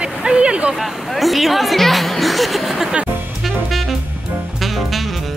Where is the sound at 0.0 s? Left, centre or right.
Right.